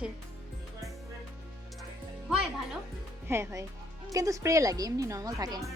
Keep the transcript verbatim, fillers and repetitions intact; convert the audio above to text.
হয় ভালো। হ্যাঁ হয়, কিন্তু স্প্রে লাগে, এমনি নর্মাল থাকে না।